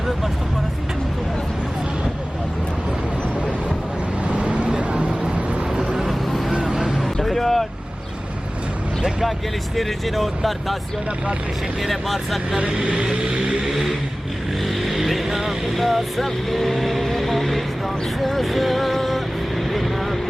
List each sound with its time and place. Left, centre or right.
4.4 s vehicle: right
6.0 s vehicle: centre
6.5 s vehicle: right
7.0 s vehicle: centre
9.7 s speech: centre
11.8 s speech: centre
12.5 s speech: right
14.6 s vehicle: centre
15.4 s speech: centre
16.2 s vehicle: centre